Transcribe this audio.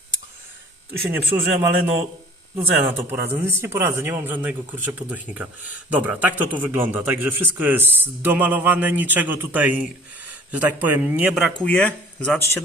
Tu się nie przyłożyłem, ale no co ja na to poradzę? No nic nie poradzę, nie mam żadnego kurczę podnośnika. Dobra, tak to tu wygląda. Także wszystko jest domalowane, niczego tutaj, że tak powiem, nie brakuje. Zobaczcie.